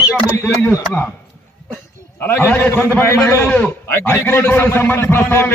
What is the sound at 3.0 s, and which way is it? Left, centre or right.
A man's voice, left.